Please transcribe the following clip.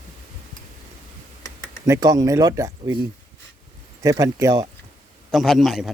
ในกล้องในรถอ่ะ วิน เทปพันเกลียวอะต้องพันใหม่พัน